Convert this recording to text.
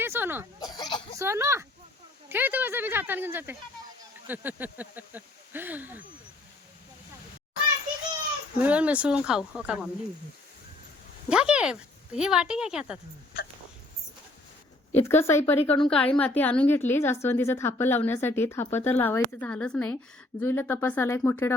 सोनू, सोनू, ठेव तू माझं, मी जाताना घेऊन जाते. मिळून मिसळून खाऊ. हो का मम्मी? घ्या की ही वाटी, घ्या की हातात. इतकं सईपरीकडून काळी माती आणून घेतली जास्वंदीचं थापं लावण्यासाठी. थापं तर लावायचं झालंच नाही. जुईला तपासायला एक मोठे.